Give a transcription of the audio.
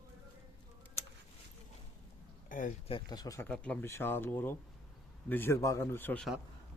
এই একটা শশা কাটলাম, বিশাল বড়, নিজের বাগানের শশা।